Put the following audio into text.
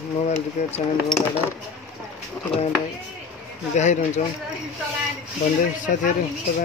Mobile repair च्यानलबाट तपाईँहरूलाई देखाइरहन्छौँ भन्दै साथीहरू। तपाईँ।